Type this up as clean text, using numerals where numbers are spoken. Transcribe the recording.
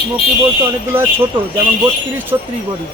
Smoky বলতে অনেকগুলো হয় ছোট, যেমন 32-36 বডি।